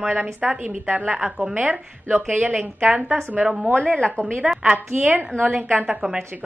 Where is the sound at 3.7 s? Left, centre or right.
Left.